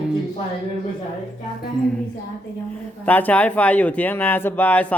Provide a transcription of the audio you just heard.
กินไฟเลยไม่ใช้ จะไปให้พี่สาแต่ยังไม่ได้ไป ตาใช้ไฟอยู่เถียงนาสบาย